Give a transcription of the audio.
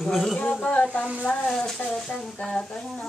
Yo ko tam la sơ tăng ka kanh.